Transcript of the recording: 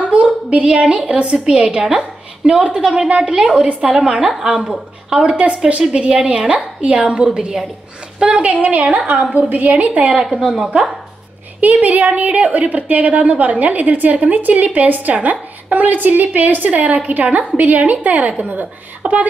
Ambur biryani recipe ആയിട്ടാണ്. North തമിഴ്നാട്ടിലെ ഒരു സ്ഥലമാണ് ആമ്പൂർ. അവിടുത്തെ സ്പെഷ്യൽ ബിരിയാണിയാണ് ഈ ആമ്പൂർ ബിരിയാണി. അപ്പൊ നമുക്ക് എങ്ങനെയാണ് ആമ്പൂർ ബിരിയാണി തയ്യാറാക്കുന്നതെന്ന് നോക്കാം. ഈ ബിരിയാണിയുടെ ഒരു പ്രത്യേകത എന്ന് പറഞ്ഞാൽ ഇതിൽ ചേർക്കുന്ന ചില്ലി പേസ്റ്റാണ്. നമ്മളൊരു ചില്ലി പേസ്റ്റ് തയ്യാറാക്കിയിട്ടാണ് ബിരിയാണി തയ്യാറാക്കുന്നത്. അപ്പോൾ